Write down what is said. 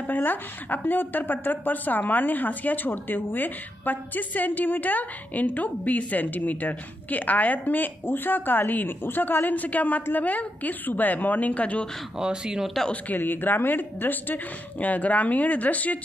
पहला, अपने उत्तर पत्रक पर सामान्य हाशिया छोड़ते हुए 25 centimetre into 20 centimetre के आयत में उषाकालीन, उषाकालीन से क्या मतलब है कि सुबह मॉर्निंग का जो सीन होता है उसके लिए ग्रामीण दृश्य।